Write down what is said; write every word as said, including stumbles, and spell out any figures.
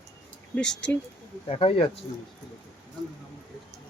বৃষ্টি। দেখাই যাচ্ছে না।